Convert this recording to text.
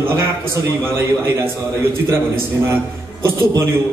लगाव कसरी उहाँलाई यो आइरहेछ र यो चित्रा भन्ने सिनेमा कस्तो बन्यो?